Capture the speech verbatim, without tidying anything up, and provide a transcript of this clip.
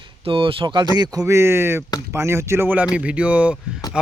তো সকাল থেকে খুবই পানি হচ্ছিলো বলে আমি ভিডিও।